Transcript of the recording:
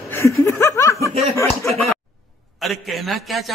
अरे कहना क्या।